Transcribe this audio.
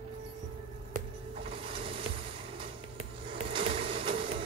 (no speech)